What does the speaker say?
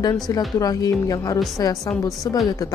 Dan silaturahim yang harus saya sambut sebagai tetamu.